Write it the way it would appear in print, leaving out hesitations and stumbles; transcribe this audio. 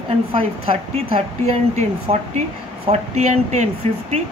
And 5 30, 30 and 10 40, 40 and 10 50.